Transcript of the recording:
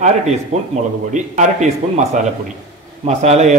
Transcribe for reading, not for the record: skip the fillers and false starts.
1/2 teaspoon മുളക് പൊടി, 1/2 teaspoon മസാലപ്പൊടി. മസാല.